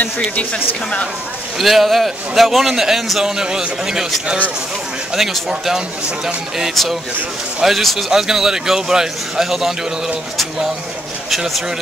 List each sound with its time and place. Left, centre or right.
0.4 s a woman's voice: left
1.6 s a man's voice: centre
6.7 s a man's voice: centre